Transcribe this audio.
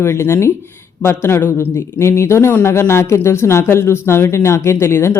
వెళ్ళిందని భర్తను అడుగుతుంది. నేను నీతోనే ఉన్నాగా, నాకేం తెలుసు, నాకల్లి చూస్తున్నావేంటి, నాకేం తెలియదని.